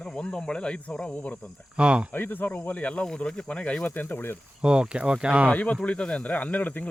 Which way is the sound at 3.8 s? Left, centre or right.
Left.